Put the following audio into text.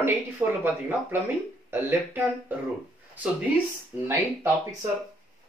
184ல பார்த்தீங்கன்னா Fleming left hand rule. So these 9 topics are.